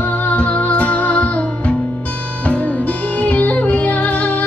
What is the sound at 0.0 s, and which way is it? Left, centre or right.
Music, left.